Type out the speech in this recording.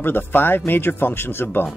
The five major functions of bone.